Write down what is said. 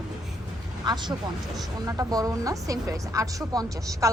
850। ওড়নাটা বড় ওড়না, সেম প্রাইস 850।